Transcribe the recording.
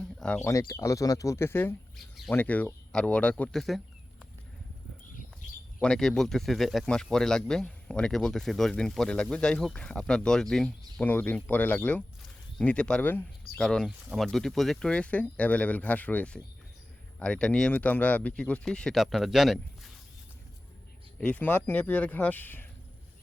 অনেক আলোচনা চলতেছে, অনেকে আরও অর্ডার করতেছে, অনেকে বলতেছে যে 1 মাস পরে লাগবে, অনেকে বলতেছে 10 দিন পরে লাগবে। যাই হোক, আপনার 10 দিন 15 দিন পরে লাগলেও নিতে পারবেন, কারণ আমার দুটি প্রজেক্ট রয়েছে, অ্যাভেলেবেল ঘাস রয়েছে। আর এটা নিয়মিত আমরা বিক্রি করছি, সেটা আপনারা জানেন। এই স্মার্ট নেপিয়ার ঘাস।